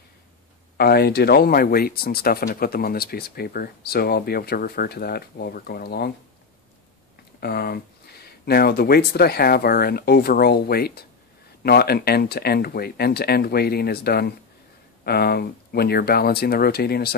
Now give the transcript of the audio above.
I did all my weights and stuff and I put them on this piece of paper, so I'll be able to refer to that while we're going along. Now the weights that I have are an overall weight, not an end-to-end weight. End-to-end weighting is done when you're balancing the rotating assembly.